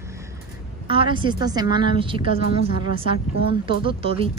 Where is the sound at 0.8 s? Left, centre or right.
Centre.